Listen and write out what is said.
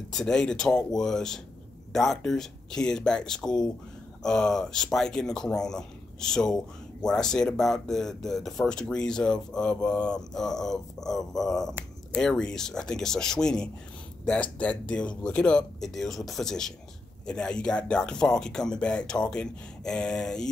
Today the talk was doctors, kids back to school, spike in the corona. So what I said about the first degrees of Aries, I think it's Ashwini. That deals, look it up, it deals with the physicians. And now you got Dr. Fauci coming back talking, and